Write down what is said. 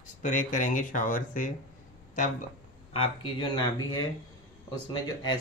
Spray करेंगे shower से, तब आपकी जो नाभि है उसमें जो।